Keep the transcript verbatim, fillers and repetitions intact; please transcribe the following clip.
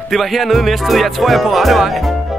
Det var hernede i Næstved. Jeg tror, jeg er på rette vej.